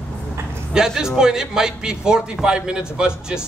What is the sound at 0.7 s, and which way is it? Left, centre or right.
A man's voice, centre.